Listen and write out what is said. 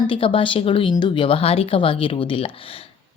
ಭಾಷೆಗಳು ಇಂದು ವ್ಯಾವಹಾರಿಕವಾಗಿರುವುದಿಲ್ಲ.